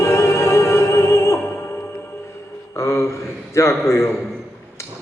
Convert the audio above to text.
Дякую.